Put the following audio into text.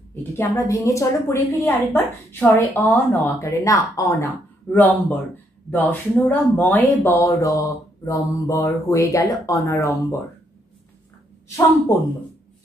এটিকে আমরা ভেঙে চলো পড়ে ফেলি আরেকবার। স্বরে অ ন আকারে না অনা, রম্বর, দশনরা ময়ে ব র, রম্বর হয়ে গেল অনাড়ম্বর। সম্পন্ন।